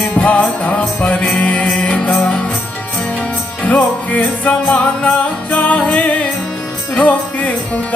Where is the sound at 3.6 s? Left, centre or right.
Left.